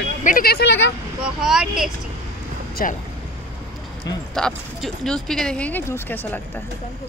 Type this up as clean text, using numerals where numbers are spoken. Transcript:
बेटू कैसा लगा? बहुत टेस्टी। चलो तो आप जूस पी के देखेंगे जूस कैसा लगता है।